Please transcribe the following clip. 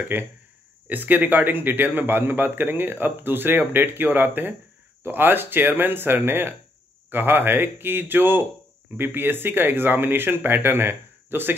सके। इसके regarding detail में बाद में बात करेंगे। अब दूसरे अपडेट की ओर आते हैं। तो आज चेयरमैन सर ने कहा है कि जो बीपीएससी का एग्जामिनेशन पैटर्न है, जो